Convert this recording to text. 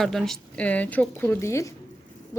Pardon, çok kuru değil.